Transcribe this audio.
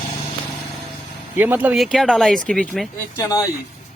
ये मतलब ये क्या डाला है इसके बीच में? ये चना ही।